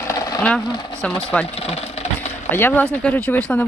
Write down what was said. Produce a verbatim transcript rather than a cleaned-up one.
Ага, самосвальчиком. А я, власне кажучи, вийшла на